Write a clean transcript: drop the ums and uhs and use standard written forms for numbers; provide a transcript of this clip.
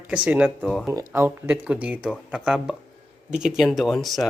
Kasi na to, ang outlet ko dito, nakadikit yan doon sa